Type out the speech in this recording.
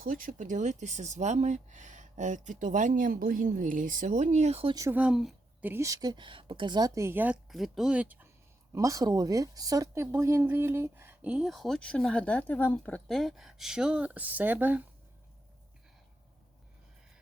Хочу поділитися з вами квітуванням бугенвілії. Сьогодні я хочу вам трішки показати, як квітують махрові сорти бугенвілії, і хочу нагадати вам про те, що себе.